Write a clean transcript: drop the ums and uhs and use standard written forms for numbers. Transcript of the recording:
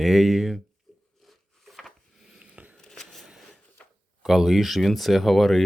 Коли ж він це говорив,